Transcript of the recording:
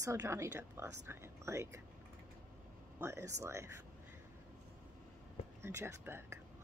Saw Johnny Depp last night. Like, what is life? And Jeff Beck.